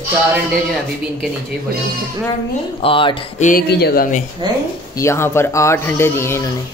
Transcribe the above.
4 अंडे जो है अभी भी इनके नीचे ही पड़े हुए हैं। 8 एक ही जगह में यहाँ पर 8 अंडे दिए हैं इन्होंने।